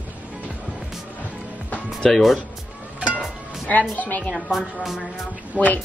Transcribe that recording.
Is that yours? I'm just making a bunch of them right now. Wait.